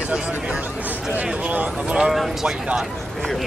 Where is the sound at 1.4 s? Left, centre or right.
Right.